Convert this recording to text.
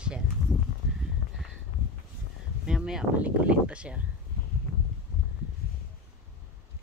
Siya. Maya maya balik ulit pa siya.